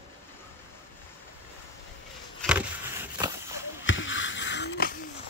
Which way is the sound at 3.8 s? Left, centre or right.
Left.